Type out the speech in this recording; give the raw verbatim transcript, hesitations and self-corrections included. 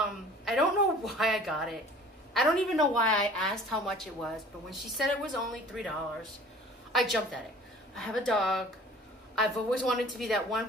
Um, I don't know why I got it. I don't even know why I asked how much it was, but when she said it was only three dollars, I jumped at it. I have a dog. I've always wanted to be that one.